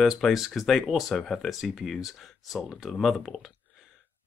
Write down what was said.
First place, because they also have their CPUs soldered to the motherboard.